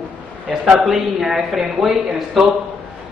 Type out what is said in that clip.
Start playing in a different way and stop.